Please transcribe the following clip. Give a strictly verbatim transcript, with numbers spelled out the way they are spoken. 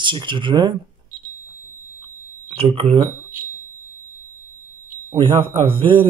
Check the grain. The grain. We have a very